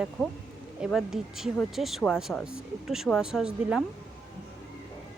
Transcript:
দেখো, এবার দিচ্ছি হচ্ছে সোয়া সস, একটু সোয়া সস দিলাম।